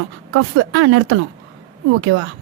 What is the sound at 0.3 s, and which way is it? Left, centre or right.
A woman's voice, right.